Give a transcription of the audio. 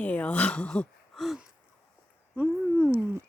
예요.